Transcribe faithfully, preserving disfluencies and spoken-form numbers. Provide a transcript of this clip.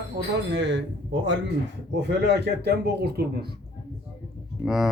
O da ne? O, o felaketten bu kurtulmuş. Ha.